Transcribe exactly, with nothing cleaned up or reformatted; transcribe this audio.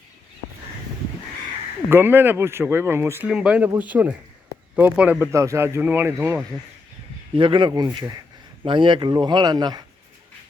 ગમે ને પૂછશો, કોઈ પણ મુસ્લિમ ભાઈને પૂછશો ને તો પણ એ બતાવશે. આ જૂનવાણી ધૂણો છે, યજ્ઞકુંડ છે ને અહીંયા એક લોહાણાના.